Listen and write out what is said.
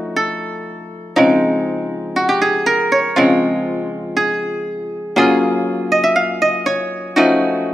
(no speech)